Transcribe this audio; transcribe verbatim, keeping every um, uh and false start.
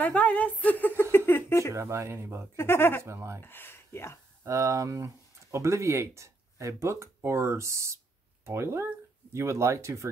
I buy this? Should I buy any book? It's been like. Yeah. Um, Obliviate, a book or spoiler you would like to forget.